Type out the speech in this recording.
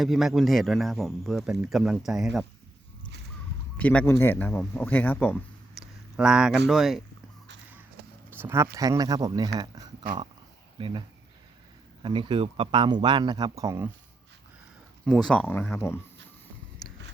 พี่แม็กวินเทจด้วยนะครับผมเพื่อเป็นกำลังใจให้กับ พี่แม็กวินเทจนะครับผมโอเคครับผม ลากันด้วย สภาพแท้งนะครับผมเนี่ยฮะก็ นี่นะ อันนี้คือประปาหมู่บ้านนะครับของ หมู่2นะครับผม